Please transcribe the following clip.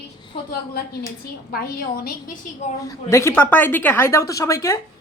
ফতুয়াগুলা কিনেছি, বাহিরে অনেক বেশি গরম পড়েছে। দেখি পাপা, এদিকে হাই দাও তো সবাইকে।